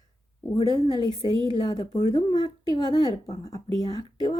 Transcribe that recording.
உடல்நிலை சரியில்லாத பொழுதும் ஆக்டிவாக தான் இருப்பாங்க. அப்படி ஆக்டிவாக.